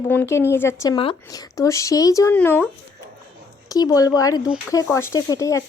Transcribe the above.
বোনকে নিয়ে যাচ্ছে মা, তো সেই জন্য কি বলবো আর দুঃখে কষ্টে ফেটে যাচ্ছে।